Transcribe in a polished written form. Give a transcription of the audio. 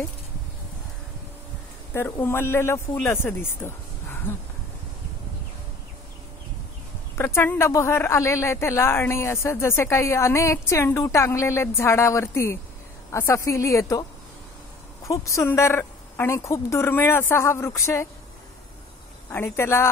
तर उमललेलं फूल असं दिसतं. प्रचंड बहर आलेलं आहे त्याला आणि असं जसे काही अनेक चेंडू टांगलेले आहेत झाडावरती असा फील येतो. खूप सुंदर आणि खूप दुर्मिळ असा हा वृक्ष आहे आणि त्याला.